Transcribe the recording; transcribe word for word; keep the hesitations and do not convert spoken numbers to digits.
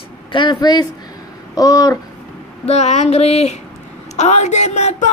kind of face or the angry ultimate.